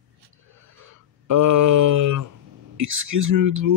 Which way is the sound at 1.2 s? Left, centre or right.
Right.